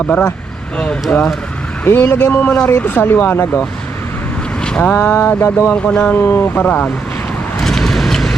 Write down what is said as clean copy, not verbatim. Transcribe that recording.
Bara. Oo, Diba? Ilagay mo muna rito sa liwanag, oh. Ah, gagawan ko ng paraan.